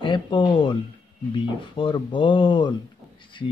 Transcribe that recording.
Apple, B for ball, C.